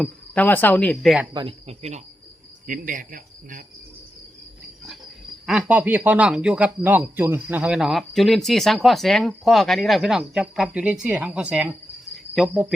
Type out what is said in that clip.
แต่ว่าเช้านี่แดดบ่นี่พี่น้อง เห็นแดดแล้วนะครับ อ่ะพ่อพี่พ่อน้องอยู่กับน้องจุนนะครับพี่น้องครับจุลินทรีย์สังเคราะห์แสงพ่อกันอีกแล้วพี่น้องจับกับจุลินทรีย์สังเคราะห์แสง จบบ่